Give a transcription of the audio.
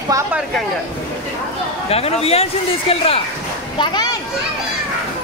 பாப்பா இருக்காங்க. గగన్ వియాన్షన్ తీసుకెళ్ళరా. గగన్.